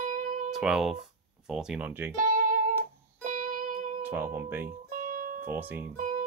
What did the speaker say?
12, 14 on G, 12 on B, 14,